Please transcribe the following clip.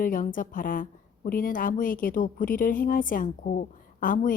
영접하라. 우리는 아무에게도 불의를 행하지 않고 아무에게도